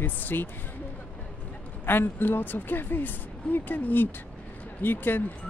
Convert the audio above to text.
History and lots of cafes. You can eat, you can.